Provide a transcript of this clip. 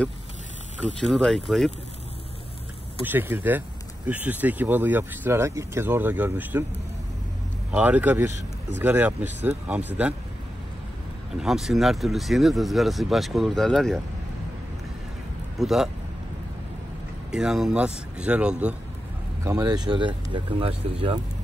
Kılçığını da ayıklayıp bu şekilde üst üste iki balığı yapıştırarak ilk kez orada görmüştüm. Harika bir ızgara yapmıştı hamsiden. Hani hamsinin her türlüsü yenir de ızgarası başka olur derler ya. Bu da inanılmaz güzel oldu. Kamerayı şöyle yakınlaştıracağım.